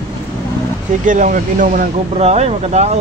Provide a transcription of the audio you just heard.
Sige lang kag inom ng Cobra ay makadao.